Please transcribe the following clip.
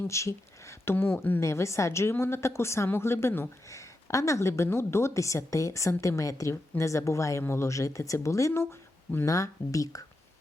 Тому не висаджуємо на таку саму глибину, а на глибину до 10 см. Не забуваємо ложити цибулину на бік.